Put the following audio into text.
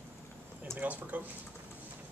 Anything else for Coach?